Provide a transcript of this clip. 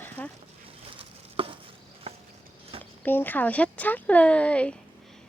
ปีนเขาชัดๆเลย